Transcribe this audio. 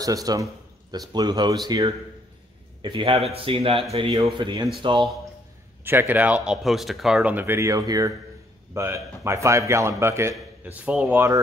System, this blue hose here. If you haven't seen that video for the install, check it out. I'll post a card on the video here, but my 5-gallon bucket is full of water.